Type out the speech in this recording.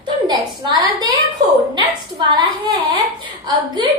तो नेक्स्ट वाला देखो, नेक्स्ट वाला है अगर।